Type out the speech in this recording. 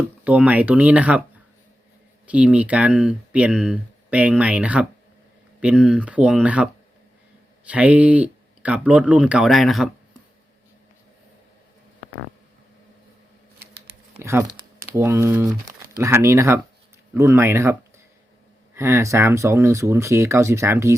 ตัวใหม่ตัวนี้นะครับ ที่มีการเปลี่ยนแปลงใหม่นะครับ เป็นพวงนะครับ ใช้กับรถรุ่นเก่าได้นะครับ นี่ครับพวง รหัสนี้นะครับ รุ่นใหม่นะครับ 53210K93T